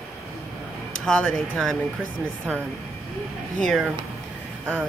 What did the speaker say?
Holiday time and Christmas time here.